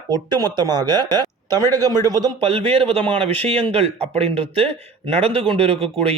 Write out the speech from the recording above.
ஒட்டுமொத்தமாக தமிழகம் முழுவதும் பல்வேறு விதமான விஷயங்கள் அப்படின்றது நடந்து கொண்டிருக்கக்கூடிய.